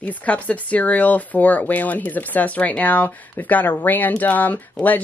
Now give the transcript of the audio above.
These cups of cereal for Waylon. He's obsessed right now. We've got a random.